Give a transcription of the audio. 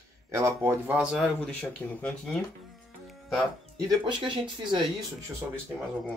Ela pode vazar, eu vou deixar aqui no cantinho, tá? E depois que a gente fizer isso, deixa eu só ver se tem mais alguma.